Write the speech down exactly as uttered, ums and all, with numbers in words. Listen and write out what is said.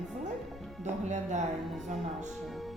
Доглядаємо за нашою.